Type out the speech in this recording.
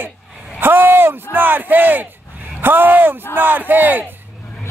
Homes not hate! Homes not hate!